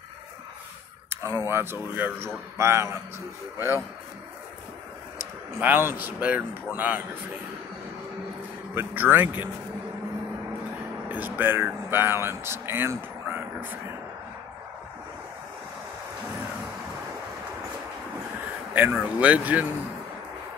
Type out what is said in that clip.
I don't know why it's always got to resort to violence. I said, well, violence is better than pornography. But drinking is better than violence and pornography. Yeah. And religion